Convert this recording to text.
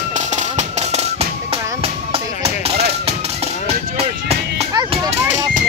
Big grand. Big grand. George. Where's Robert?